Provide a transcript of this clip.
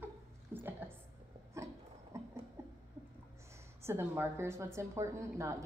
Yes. So the marker is what's important, not